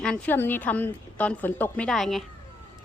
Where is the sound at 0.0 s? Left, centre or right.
Centre.